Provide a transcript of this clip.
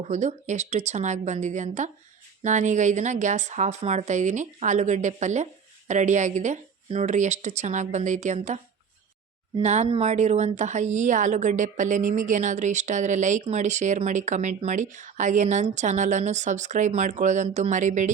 ಎಷ್ಟು ಚೆನ್ನಾಗಿ ಬಂದಿದೆ ಅಂತ. ನಾನೀಗ ಇದನ್ನು ಗ್ಯಾಸ್ ಆಫ್ ಮಾಡ್ತಾಯಿದ್ದೀನಿ. ಆಲೂಗಡ್ಡೆ ಪಲ್ಯ ರೆಡಿಯಾಗಿದೆ. ನೋಡಿರಿ ಎಷ್ಟು ಚೆನ್ನಾಗಿ ಬಂದೈತಿ ಅಂತ. ನಾನು ಮಾಡಿರುವಂತಹ ಈ ಆಲೂಗಡ್ಡೆ ಪಲ್ಯ ನಿಮಗೇನಾದರೂ ಇಷ್ಟ ಆದರೆ ಲೈಕ್ ಮಾಡಿ, ಶೇರ್ ಮಾಡಿ, ಕಮೆಂಟ್ ಮಾಡಿ. ಹಾಗೆ ನನ್ನ ಚಾನಲನ್ನು ಸಬ್ಸ್ಕ್ರೈಬ್ ಮಾಡ್ಕೊಳ್ಳೋದಂತೂ ಮರಿಬೇಡಿ.